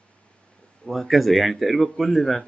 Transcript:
وهكذا. يعني تقريبا كل ما.